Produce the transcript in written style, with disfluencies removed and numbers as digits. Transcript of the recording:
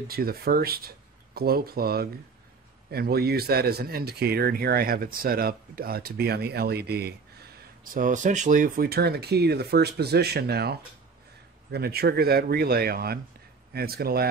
To the first Glowplug, and we'll use that as an indicator, and here I have it set up to be on the LED. So essentially, if we turn the key to the first position now, we're going to trigger that relay on, and it's going to